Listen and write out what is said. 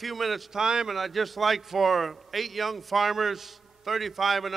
Few minutes time, and I'd just like for 8 young farmers, 35 and